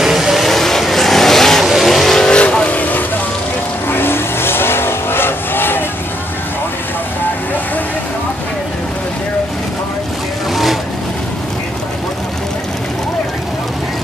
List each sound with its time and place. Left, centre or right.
0.0 s vehicle: centre
0.5 s vehicle: centre
2.7 s vehicle: left
3.9 s vehicle: left
10.5 s vehicle: centre